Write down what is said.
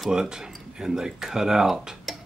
Foot, and they cut out